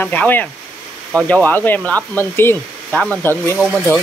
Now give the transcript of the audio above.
Tham khảo nha. Còn chỗ ở của em là ấp Minh Kiên, xã Minh Thuận, huyện U Minh Thượng.